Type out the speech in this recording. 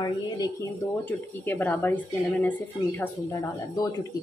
और ये देखें 2 चुटकी के बराबर इसके अंदर मैंने सिर्फ मीठा सोडा डाला, 2 चुटकी।